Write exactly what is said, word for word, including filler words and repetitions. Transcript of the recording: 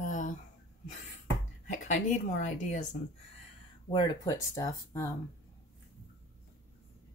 Uh, I, I need more ideas on where to put stuff. Um,